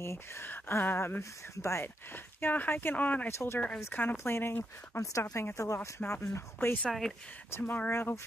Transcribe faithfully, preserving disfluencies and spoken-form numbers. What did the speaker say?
Um, but yeah, hiking on. I told her I was kind of planning on stopping at the Loft Mountain Wayside tomorrow.